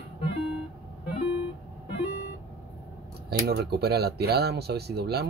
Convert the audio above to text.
Ahí nos recupera la tirada. Vamos a ver si doblamos.